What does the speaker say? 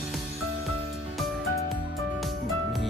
มี